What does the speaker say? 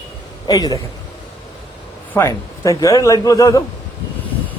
এই যে দেখেন, fine, thank you. লাইটগুলো যাও দাও।